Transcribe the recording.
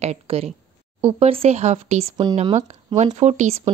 Add करें। ऊपर से हाफ टी स्पून नमक, 1/4 टीस्पून।